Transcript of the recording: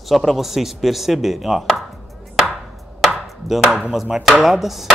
Só para vocês perceberem, ó. Dando algumas marteladas.